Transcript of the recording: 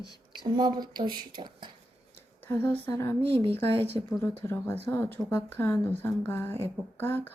엄마부터 시작해. 다섯 사람이 미가의 집으로 들어가서 조각한 우상과 에봇과.